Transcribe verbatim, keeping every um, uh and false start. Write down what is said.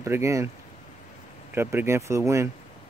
It again. Drop it again for the win.